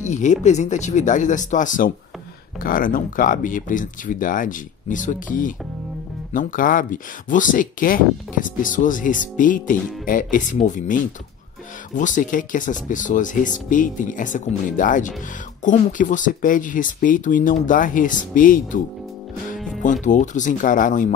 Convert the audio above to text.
E representatividade da situação. Cara, não cabe representatividade nisso aqui. Não cabe. Você quer que as pessoas respeitem esse movimento? Você quer que essas pessoas respeitem essa comunidade? Como que você pede respeito e não dá respeito? Enquanto outros encararam a